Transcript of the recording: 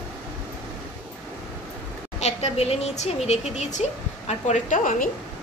একটা বেলে নিয়েছি, আমি রেখে দিয়েছি, আর পরেরটাও আমি।